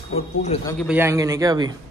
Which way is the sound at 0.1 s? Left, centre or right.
Left.